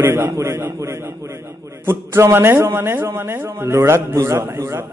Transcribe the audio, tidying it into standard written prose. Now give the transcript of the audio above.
পুত্ৰ মানে ল'ৰাক বুজোৱা নাই।